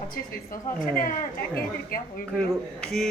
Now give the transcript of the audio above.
다칠 수 있어서 최대한 짧게 해드릴게요. 얼굴. 그리고 귀.